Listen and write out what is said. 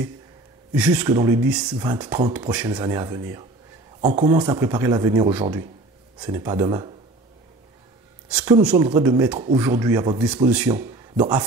Jusque dans les 10, 20, 30 prochaines années à venir. On commence à préparer l'avenir aujourd'hui. Ce n'est pas demain. Ce que nous sommes en train de mettre aujourd'hui à votre disposition dans